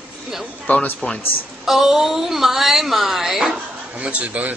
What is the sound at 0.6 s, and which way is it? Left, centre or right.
Speech, left.